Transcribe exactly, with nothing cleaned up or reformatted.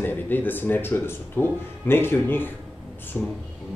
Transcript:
Ne vide i da se ne čuje da su tu. Neki od njih su.